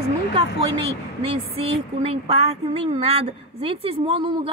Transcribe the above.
Nunca foi nem circo, nem parque, nem nada. Gente, vocês moram num lugar.